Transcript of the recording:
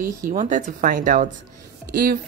He wanted to find out if